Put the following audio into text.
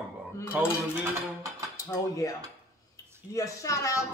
Cold Division. Oh, yeah. Yeah, shout out.